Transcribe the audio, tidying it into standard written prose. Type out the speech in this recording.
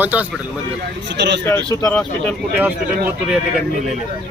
कोणत्या हॉस्पिटलमध्ये? सुतार हॉस्पिटल, कुठे हॉस्पिटल, ओतूर या ठिकाणी नेलेले.